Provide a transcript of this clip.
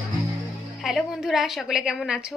Hello বন্ধুরা, সকলে কেমন আছো?